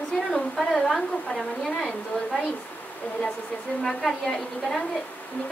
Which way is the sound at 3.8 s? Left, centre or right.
Centre.